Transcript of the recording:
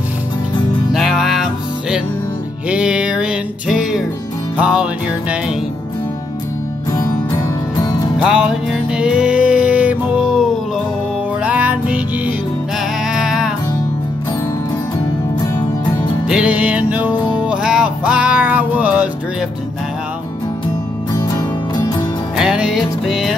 Now I'm sitting here in tears, calling your name. Calling your name, oh Lord, I need you now. Didn't know how far I was drifting now. And it's been